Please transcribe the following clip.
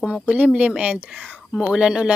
Kumukulimlim and umuulan-ulan.